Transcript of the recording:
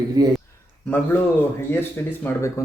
Degree. ಮಗಳು higher studies ಮಾಡಬೇಕು.